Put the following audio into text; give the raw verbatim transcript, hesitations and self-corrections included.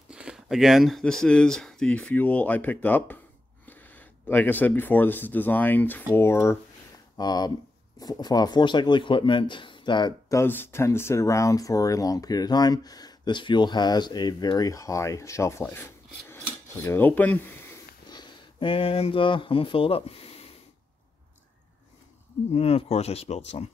Again, this is the fuel I picked up. Like I said before, this is designed for, um, for four-cycle equipment that does tend to sit around for a long period of time. This fuel has a very high shelf life. So get it open, and uh, I'm gonna fill it up. And of course, I spilled some.